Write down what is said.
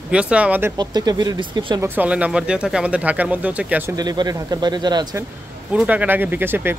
ভিউয়ার্সরা, আমাদের প্রত্যেকটা ভিডিও ডিসক্রিপশন বক্সে অনলাইন নাম্বার দেওয়া থাকে। আমাদের ঢাকার মধ্যে হচ্ছে cash on delivery, ঢাকার বাইরে যারা আছেন পুরো টাকাটা আগে বিকাশে পে।